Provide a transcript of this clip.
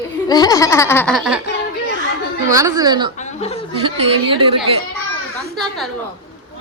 மனசு வேணும். எங்கிட்ட இருக்கு. வந்தா தருவோம்.